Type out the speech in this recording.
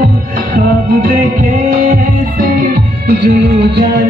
ख्वाब देखे से जुनू जाने।